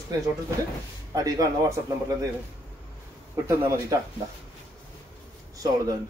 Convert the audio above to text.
Screenshot എടുത്തിട്ട് അടി കാണുന്ന വാട്സപ്പ് നമ്പറിൽ എന്ത് ചെയ്ത് വിട്ടെന്നാൽ മതി കേട്ടോ. ഇതാ ഷോൾ.